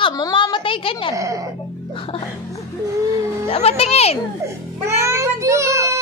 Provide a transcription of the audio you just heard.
Mamamatay ka niyan. Patingin.